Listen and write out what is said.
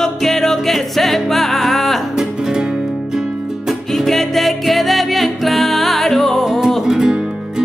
Quiero que sepas y que te quede bien claro.